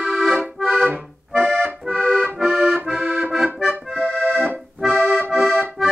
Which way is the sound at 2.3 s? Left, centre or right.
Centre.